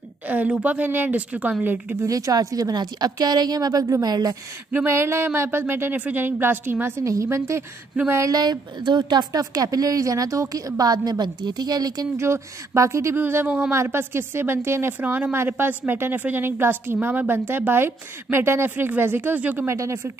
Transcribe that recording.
Loop of Henle and distal convoluted tubule, ये चार चीज़ें बनाती है। अब क्या रह गया हमारे पास? ग्लोमेरुलाई। ग्लोमेरुलाई हमारे पास मेटानेफ्रोजेनिक ब्लास्टीमा से नहीं बनते। ग्लोमेरुलाई जो tough tough capillaries है ना, तो वो बाद में बनती है, ठीक है। लेकिन जो बाकी ट्यूब्यूल्स है वो हमारे पास किससे बनते हैं? नेफ्रॉन हमारे पास मेटानेफ्रोजेनिक ब्लास्टीमा में बनता है bye metanephric vesicles, जो कि मेटानेफ्रिक।